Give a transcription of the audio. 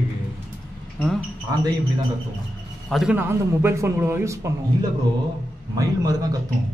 ஆ? ஆந்தையும் இப்படி தான் கத்தும். அதுக்கு நான் அந்த மொபைல் ஃபோன் கூட யூஸ் பண்ணுவோம். இல்லை ப்ரோ, மயில் மாதிரி தான் கத்தும்.